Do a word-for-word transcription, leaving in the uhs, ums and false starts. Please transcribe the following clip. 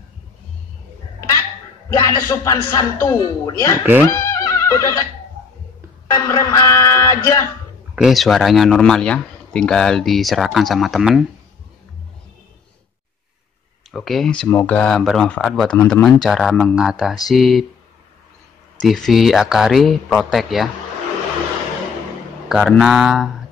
Gak ada sopan santun ya. Oke. Udah rem-rem aja. Oke, suaranya normal ya. Tinggal diserahkan sama temen. Oke, semoga bermanfaat buat teman-teman cara mengatasi T V Akari Protect ya. Karena